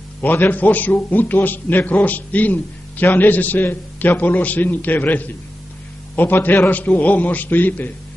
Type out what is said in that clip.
Ο αδελφός σου ούτως νεκρός ειν και ανέζησε και απολός ειν και ευρέθη. Ο πατέρας του όμως του είπε: